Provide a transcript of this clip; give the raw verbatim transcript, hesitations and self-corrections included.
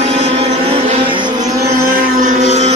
(no speech)